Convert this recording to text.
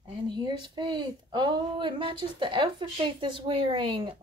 And here's Faith. Oh, it matches the outfit Faith is wearing.